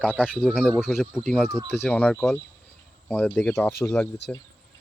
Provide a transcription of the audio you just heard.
কাকা শুধু এখানে বসে বসে পুঁটি মাছ ধরতেছে অনার কল, আমাদের দেখে তো আফসোস লাগতেছে।